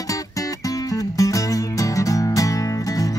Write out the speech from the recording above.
(no speech)